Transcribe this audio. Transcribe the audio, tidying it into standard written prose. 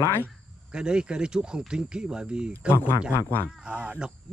Lãi. Cái đấy chú không tính kỹ bởi vì Khoảng. Độc.